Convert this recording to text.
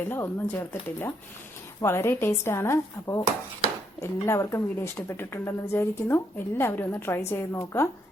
ഒന്നും ചേർത്തിട്ടില്ല. വളരെ ടേസ്റ്റാണ്. അപ്പോൾ എല്ലാവർക്കും വീഡിയോ ഇഷ്ടപ്പെട്ടിട്ടുണ്ടെന്ന് വിചാരിക്കുന്നു. എല്ലാവരും ഒന്ന് ട്രൈ ചെയ്ത് നോക്കുക.